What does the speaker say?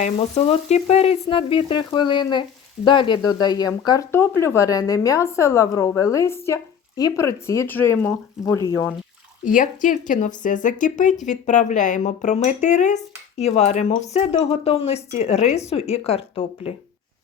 Солодкий перець на 2-3 хвилини. Далі додаємо картоплю, варене м'ясо, лаврове листя і проціджуємо бульйон. Як тільки но все закипить, відправляємо промитий рис і варимо все до готовності рису і картоплі.